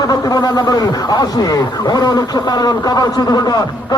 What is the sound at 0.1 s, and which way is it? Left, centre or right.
Speech, left.